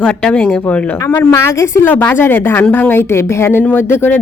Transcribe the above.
ঘরটা ভেঙে পড়লো। আমার মা গেছিল বাজারে ধান ভাঙাইতে, ভ্যানের মধ্যে করে।